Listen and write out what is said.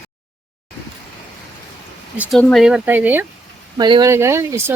ಇಷ್ಟೊಂದು ಮಳೆ ಬರ್ತಾ ಇದೆ. ಮಳೆ ಒಳಗೆ ಎಷ್ಟೊಂದು.